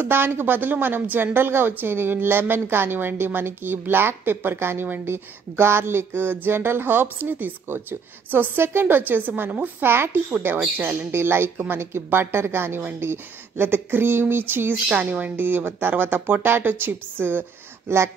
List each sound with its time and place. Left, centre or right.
0.0 s speech: right
9.8 s speech: right
11.5 s speech: right
11.8 s speech: right